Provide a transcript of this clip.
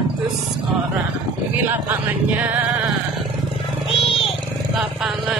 Orang. Ini lapangannya. Lapangan.